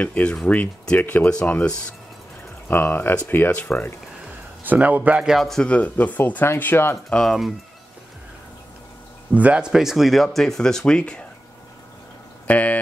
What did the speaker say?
Is ridiculous on this SPSFrag. So now we're back out to the full tank shot. That's basically the update for this week. And